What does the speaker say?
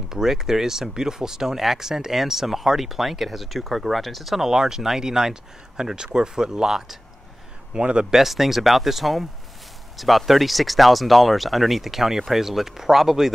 Brick. There is some beautiful stone accent and some HardiePlank. It has a two-car garage and sits on a large 9,900 square foot lot. One of the best things about this home, it's about $36,000 underneath the county appraisal. It's probably